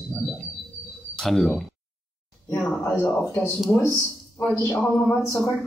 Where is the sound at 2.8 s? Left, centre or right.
Left.